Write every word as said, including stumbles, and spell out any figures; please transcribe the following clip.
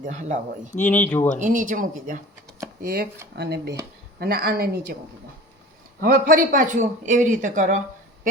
દો, લાવો. એ એ નહીં જોવાનું. એ નીચે મૂકી દો. એક અને બે, અને આને નીચે મૂકી દો. હવે ફરી પાછું એવી રીતે કરો.